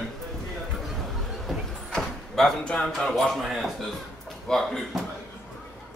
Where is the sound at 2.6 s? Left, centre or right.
Centre.